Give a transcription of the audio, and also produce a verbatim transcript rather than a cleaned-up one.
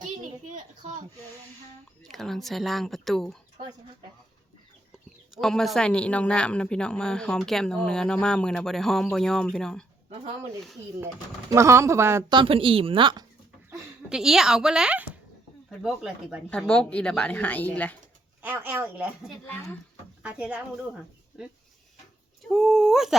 กี้นี่คือข้อเกลือยันห้า กำลังใส่ล่างประตู ก็ใช่ไหม ออกมาใส่นี่น้องน้ำนะพี่น้องมาหอมแก้มน้องเนื้อเนาะมามือนะบ่ได้หอมบ่ยอมพี่น้อง มาห้องมันอิ่มเลย มาหอมเพราะว่าตอนเพิ่นอิ่มเนาะกะเอี้ยออกไปแล้ว ผัดบกเลยติบัดนี้ ผัดบกอีกแล้วบาดนี้หายอีกแล้ว แอลแอลอีกแล้ว เจ็ดล้าง อาเทล้างมึงดูฮะ โอ้ย